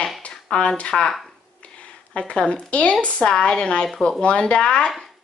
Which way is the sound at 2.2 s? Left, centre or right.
Left.